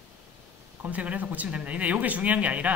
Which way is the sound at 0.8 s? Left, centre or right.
Right.